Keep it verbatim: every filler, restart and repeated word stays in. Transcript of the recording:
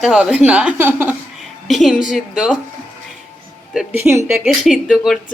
হবে না, ডিম সিদ্ধ। তো ডিমটাকে সিদ্ধ করছে।